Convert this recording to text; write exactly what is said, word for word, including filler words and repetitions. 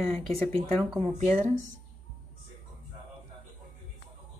Que se pintaron como piedras.